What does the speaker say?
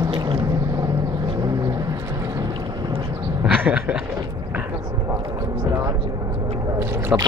Sta.